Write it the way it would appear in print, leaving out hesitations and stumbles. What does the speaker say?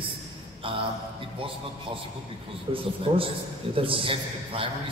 It was not possible because of course, that's to have the primary.